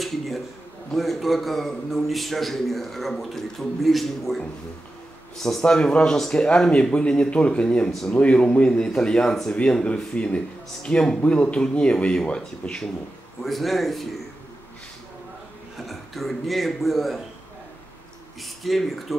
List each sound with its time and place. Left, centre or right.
0.0 s a sound: centre
0.9 s a man's voice: centre
5.4 s a man's voice: centre
9.6 s a man's voice: centre
13.4 s a man's voice: centre
15.8 s a man's voice: centre
18.4 s a man's voice: centre